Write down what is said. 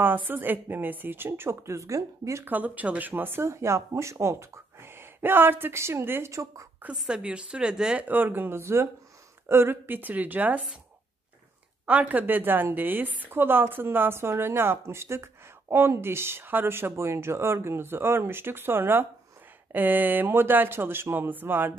Rahatsız etmemesi için çok düzgün bir kalıp çalışması yapmış olduk. Ve artık şimdi çok kısa bir sürede örgümüzü örüp bitireceğiz. Arka bedendeyiz. Kol altından sonra ne yapmıştık? 10 diş haroşa boyunca örgümüzü örmüştük. Sonra model çalışmamız vardı.